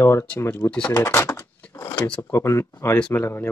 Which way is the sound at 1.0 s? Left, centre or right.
Left.